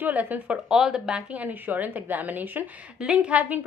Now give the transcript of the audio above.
Lessons for all the banking and insurance examination. Link has been